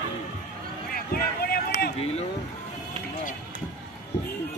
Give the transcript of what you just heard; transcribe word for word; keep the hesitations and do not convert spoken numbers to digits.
গেইলৰ।